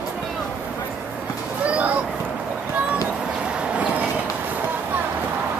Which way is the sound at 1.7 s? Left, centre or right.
Centre.